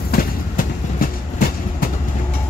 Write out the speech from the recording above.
(no speech)